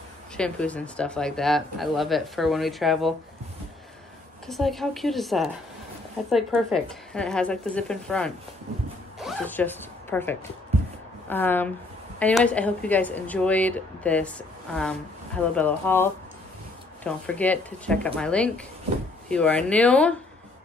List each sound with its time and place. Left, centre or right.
0.4 s speech: centre
4.5 s speech: centre
9.2 s zipper: centre
11.2 s speech: centre
15.5 s speech: centre